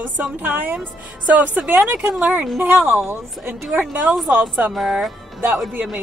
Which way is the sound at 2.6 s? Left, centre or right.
Right.